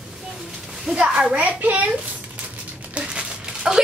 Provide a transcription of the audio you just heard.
We got our red pens.